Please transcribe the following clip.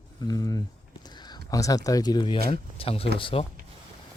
왕산딸기를 위한 장소로서.